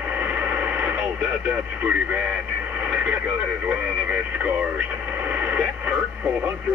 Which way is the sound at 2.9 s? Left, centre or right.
Centre.